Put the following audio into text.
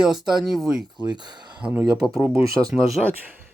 Останній виклик. А ну, я попробую сейчас нажать.